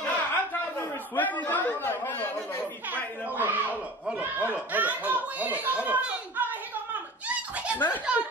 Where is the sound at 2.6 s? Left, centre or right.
Right.